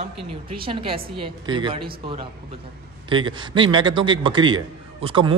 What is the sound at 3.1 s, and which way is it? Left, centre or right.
A man's voice, centre.